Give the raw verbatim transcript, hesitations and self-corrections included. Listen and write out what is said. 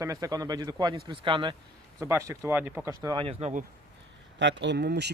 Natomiast jak ono będzie dokładnie spryskane, zobaczcie, jak to ładnie, pokaż to, Ania, znowu. Tak, on musi.